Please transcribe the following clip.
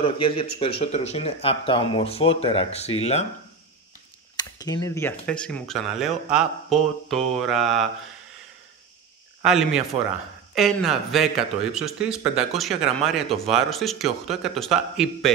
Ροδιές για τους περισσότερους είναι από τα ομορφότερα ξύλα και είναι διαθέσιμο, ξαναλέω, από τώρα. Άλλη μια φορά. 1 δέκατο ύψος της, 500 γραμμάρια το βάρος της και 8 εκατοστά η